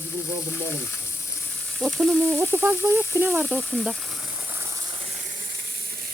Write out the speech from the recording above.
Bugün kaldım malım. Otunu mu? Otu fazla yok ki, ne vardı otunda?